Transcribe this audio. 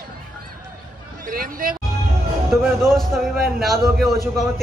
तो मेरे दोस्त अभी मैं नहा धो के हो चुका हूँ।